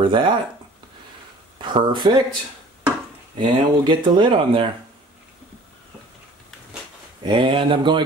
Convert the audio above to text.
That. Perfect. And we'll get the lid on there. And I'm going